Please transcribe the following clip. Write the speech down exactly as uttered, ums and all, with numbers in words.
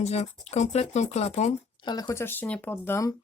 Będzie kompletną klapą, ale chociaż się nie poddam.